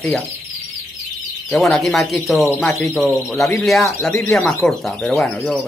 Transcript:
Que bueno, aquí me ha escrito la Biblia más corta, pero bueno, yo.